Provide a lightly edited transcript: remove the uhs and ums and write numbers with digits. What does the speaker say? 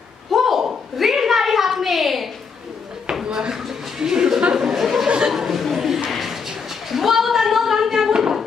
हो, रेलगाडी हाँक्ने। बुवा उता नजानु, त्यहाँ।